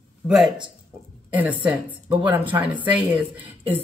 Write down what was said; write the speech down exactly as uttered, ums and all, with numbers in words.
But in a sense, but what I'm trying to say is, is